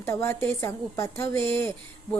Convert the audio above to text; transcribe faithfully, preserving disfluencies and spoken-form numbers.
ตวาเตสังอุปัทเว บท